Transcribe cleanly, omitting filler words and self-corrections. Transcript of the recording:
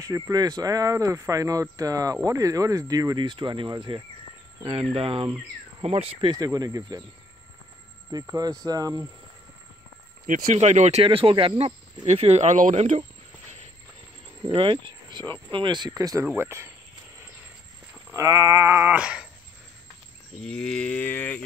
The place. I have to find out what is deal with these two animals here, and how much space they're going to give them, because it seems like they will tear this whole garden up if you allow them to. Right? So let me see, place a little wet. Ah, yeah.